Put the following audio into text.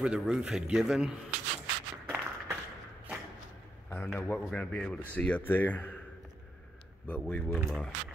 Where the roof had given. I don't know what we're going to be able to see up there, but we will.